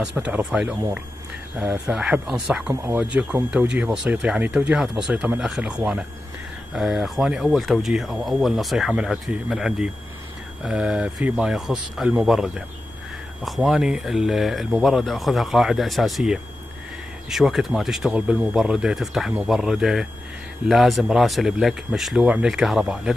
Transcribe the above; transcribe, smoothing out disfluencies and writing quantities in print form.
ما تعرف هاي الأمور، فأحب أنصحكم أوجهكم توجيه بسيط، يعني توجيهات بسيطة من أخ لإخوانه. إخواني، أول توجيه أو أول نصيحة من عندي فيما يخص المبردة. إخواني، المبردة أخذها قاعدة أساسية، إيش وقت ما تشتغل بالمبردة، تفتح المبردة لازم راس البلك مشلوع من الكهرباء. لا.